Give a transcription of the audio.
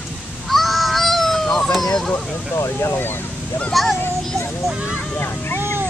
No, let's go, the yellow one. Yellow one. Yeah.